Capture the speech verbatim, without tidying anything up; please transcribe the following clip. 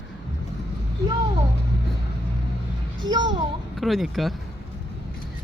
귀여워. 귀여워. 그러니까.